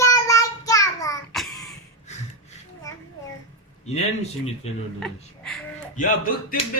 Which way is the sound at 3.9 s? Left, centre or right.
Centre.